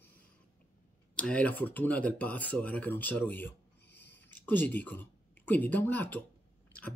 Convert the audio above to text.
La fortuna del pazzo era che non c'ero io. Così dicono. Quindi da un lato